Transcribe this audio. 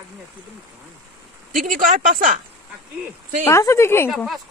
Aqui brincando. Tigrinho vai passar? Aqui? Sim. Passa, Tigrinho.